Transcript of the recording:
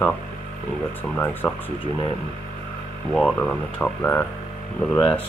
Top, you got some nice oxygenating water on the top there. Another air